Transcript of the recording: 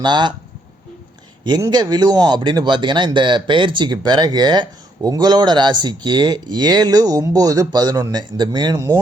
எங்கே விழுவோம் அப்படின்னு பார்த்தீங்கன்னா, இந்த பெயர்ச்சிக்கு பிறகு உங்களோட ராசிக்கு 7, 9, 11 இந்த 3.